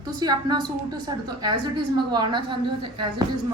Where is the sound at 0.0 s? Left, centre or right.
Centre.